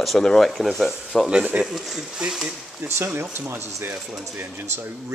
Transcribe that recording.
It's on the right kind of throttle. It certainly optimises the airflow into the engine, so.